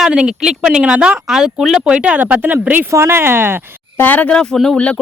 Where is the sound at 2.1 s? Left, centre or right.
Right.